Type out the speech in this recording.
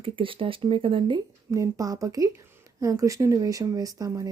కృష్ణాష్టమి కదండి, నేను పాపకి కృష్ణుని వేషం వేస్తామని.